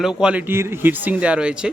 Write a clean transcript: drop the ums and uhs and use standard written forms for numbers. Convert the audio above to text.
কোয়ালিটির হিটসিং দেওয়া রয়েছে।